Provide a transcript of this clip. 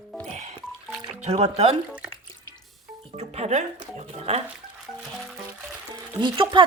네, 절궜던 이 쪽파를 여기다가, 이 쪽파.